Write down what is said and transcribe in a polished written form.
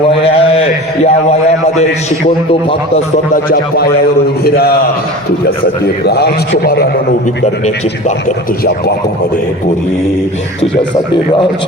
वय आहे, या वयामध्ये शिकून तू फक्त स्वतःच्या पायावर उभी राहा. तुझ्यासाठी राजकुमार आणून उभी करण्याची ताकद तुझ्या बापामध्ये आहे पोरी. तुझ्यासाठी राज.